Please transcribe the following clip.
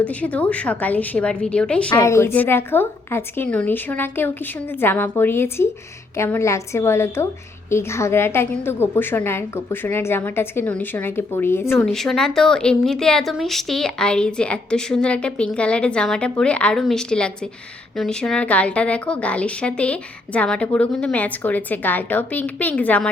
শুধু সকালে সেবার ভিডিওটাই শেয়ার। আর এই যে দেখো, আজকে ননী সোনাকেও কি সুন্দর জামা পরিয়েছি, কেমন লাগছে বলো তো? এই ঘাগরাটা কিন্তু গোপুসোনার জামাটা আজকে ননী সোনাকে পরিয়েছি। ননী সোনা তো এমনিতে এত মিষ্টি, আর এই যে এত সুন্দর একটা পিঙ্ক কালারের জামাটা পরে আরও মিষ্টি লাগছে। ননী সোনার গালটা দেখো, গালের সাথে জামাটা পুরো কিন্তু ম্যাচ করেছে, গালটাও পিঙ্ক পিঙ্ক, জামা।